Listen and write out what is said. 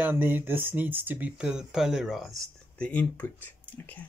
Down there, this needs to be polarized, the input. Okay.